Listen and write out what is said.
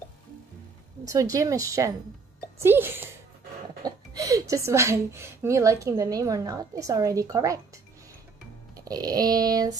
So Jim is Shen. See? Just by me liking the name or not is already correct. And